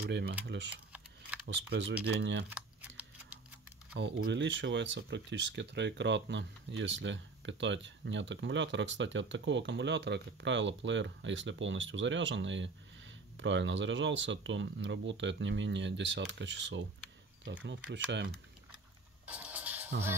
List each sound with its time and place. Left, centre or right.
0.0 s speech: right
1.5 s speech: right
2.5 s a sound: centre
3.9 s speech: right
19.2 s music: centre